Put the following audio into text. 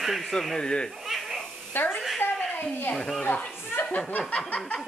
37.88. 37.88.